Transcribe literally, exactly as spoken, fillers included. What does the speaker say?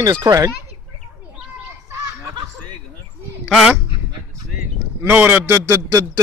Is crack. Not the Sega, huh? Huh? Not the Sega. No, the the the the, the.